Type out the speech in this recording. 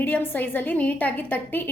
Medium ಸೈಜಲ್ಲಿ ನೀಟಾಗಿ ತಟ್ಟಿ.